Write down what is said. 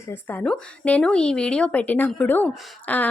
చేస్తాను. నేను ఈ వీడియో పెట్టినప్పుడు.